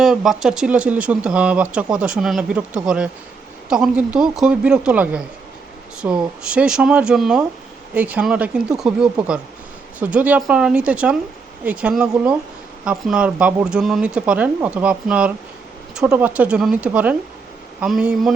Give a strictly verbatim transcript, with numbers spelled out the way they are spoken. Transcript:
বাচ্চার চিল্লাচিল্লি শুনতে হয়, বাচ্চা কথা শোনে না, বিরক্ত করে, তখন কিন্তু খুবই বিরক্ত লাগে। সো সেই সময়ের জন্য এই খেলনাটা কিন্তু খুবই উপকার। সো যদি আপনারা নিতে চান এই খেলনাগুলো আপনার বাবুর জন্য নিতে পারেন অথবা আপনার ছোট বাচ্চার জন্য নিতে পারেন। আমি মনে।